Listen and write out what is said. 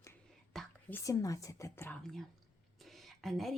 Так, 18 травня. Енергія.